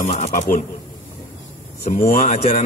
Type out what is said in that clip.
Apapun. Semua ajaran.